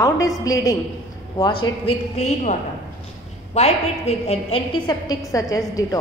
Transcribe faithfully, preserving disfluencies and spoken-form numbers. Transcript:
Wound is bleeding, wash it with clean water. Wipe it with an antiseptic such as Dettol.